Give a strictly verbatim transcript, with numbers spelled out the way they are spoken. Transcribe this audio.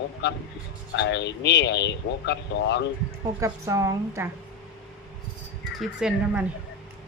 หกกับไอ้นี่ไอ้หกกับสอง หกกับสองจ้ะ ขีดเส้นกันมานี่